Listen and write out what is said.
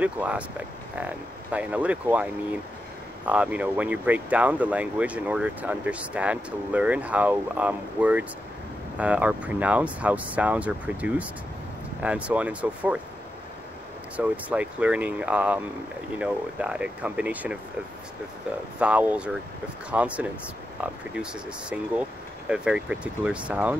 Aspect. And by analytical, I mean, when you break down the language in order to understand, to learn how words are pronounced, how sounds are produced, and so on and so forth. So it's like learning that a combination of the vowels or of consonants produces a very particular sound.